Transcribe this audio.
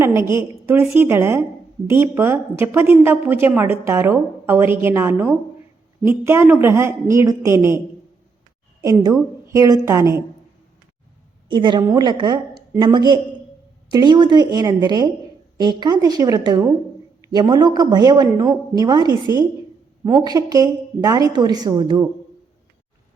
ನನಗೆ ತುಳಸಿದಳ, ದೀಪ, ಜಪದಿಂದ ಪೂಜೆ ಮಾಡುತ್ತಾರೋ ಅವರಿಗೆ ನಾನು ನಿತ್ಯಾನುಗ್ರಹ ನೀಡುತ್ತೇನೆ ಎಂದು ಹೇಳುತ್ತಾನೆ. ಇದರ ಮೂಲಕ ನಮಗೆ ತಿಳಿಯುವುದು ಏನೆಂದರೆ, ಏಕಾದಶಿ ವ್ರತವು ಯಮಲೋಕ ಭಯವನ್ನು ನಿವಾರಿಸಿ ಮೋಕ್ಷಕ್ಕೆ ದಾರಿ ತೋರಿಸುವುದು.